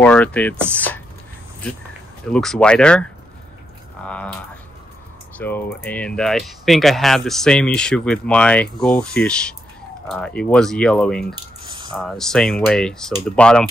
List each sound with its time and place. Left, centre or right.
0.0 s speech: centre
2.3 s speech: centre
5.4 s speech: centre
11.3 s drip: centre
11.9 s speech: centre